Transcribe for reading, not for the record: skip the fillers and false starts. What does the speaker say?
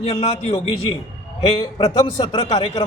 निरंजननाथ योगीजी हे प्रथम सत्र कार्यक्रम.